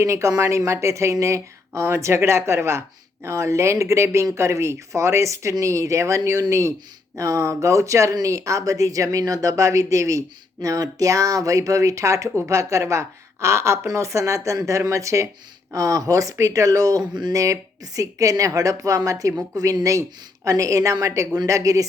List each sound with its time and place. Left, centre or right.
0.0 s speech: right